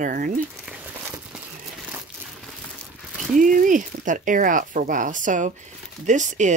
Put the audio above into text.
Pewy, let that air out for a while. So this